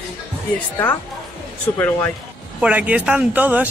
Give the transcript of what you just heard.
Y está súper guay. Por aquí están todos.